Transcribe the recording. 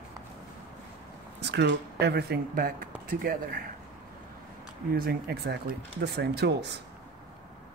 Screw everything back together using exactly the same tools.